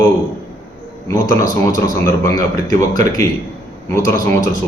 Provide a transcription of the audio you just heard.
నూతన సంవత్సరం సందర్భంగా ప్రతి ఒక్కరికి నూతన సంవత్సర.